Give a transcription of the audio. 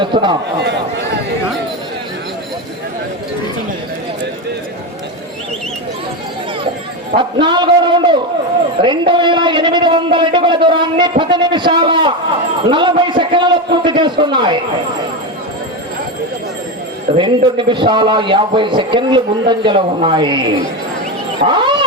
చేస్తున్నాం. 14వ రౌండ్ 2800 అడుగుల దూరాన్ని 10 నిమిషాల 40 సెకండ్లలో పూర్తి చేసుకున్నాయి. 2 నిమిషాల 50 సెకండ్లు ముందంజలో ఉన్నాయి.